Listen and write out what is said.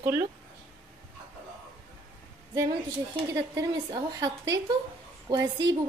كله. زي ما أنتم شايفين كده الترمس اهو حطيته وهسيبه.